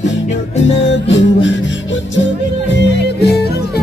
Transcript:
You're in the blue. Would you believe it?